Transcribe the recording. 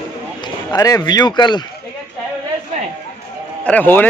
अरे व्यू कल, अरे होने।